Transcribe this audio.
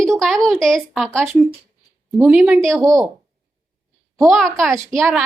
तू काय बोलतेस? आकाश, भूमी म्हणते, हो हो आकाश, या.